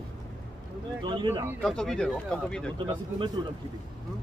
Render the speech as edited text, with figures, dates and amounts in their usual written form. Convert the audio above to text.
To ani nedá. Kam to vyjde, no? Kam to vyjde? On tam asi půl metru tam chybí.